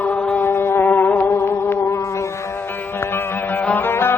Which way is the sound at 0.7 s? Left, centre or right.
Left.